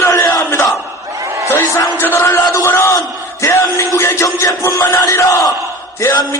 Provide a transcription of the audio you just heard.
해야 합니다. 더 이상 저들을 놔두고는 대한민국의 경제뿐만 아니라 대한민국